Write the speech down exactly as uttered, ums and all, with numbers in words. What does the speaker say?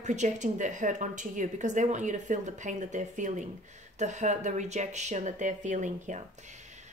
Projecting their hurt onto you because they want you to feel the pain that they're feeling, the hurt, the rejection that they're feeling here.